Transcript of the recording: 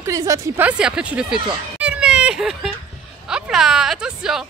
Que les autres y passent et après tu le fais toi. Filmer. Hop là, attention.